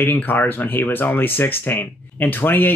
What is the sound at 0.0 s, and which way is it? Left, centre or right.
Speech, left.